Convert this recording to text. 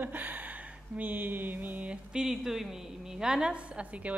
Mi espíritu y mis ganas, así que bueno.